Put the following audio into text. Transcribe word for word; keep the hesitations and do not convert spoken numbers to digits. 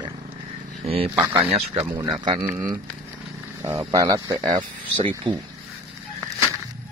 Ini pakannya sudah menggunakan uh, pelet P F seribu.